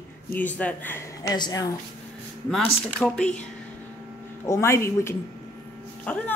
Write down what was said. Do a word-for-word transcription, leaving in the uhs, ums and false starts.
Use that as our master copy. Or maybe we can, I don't know.